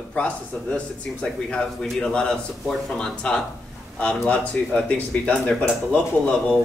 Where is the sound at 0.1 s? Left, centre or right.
Centre.